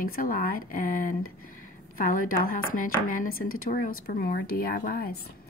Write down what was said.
Thanks a lot, and follow Dollhouse Miniature Madness and Tutorials for more DIYs.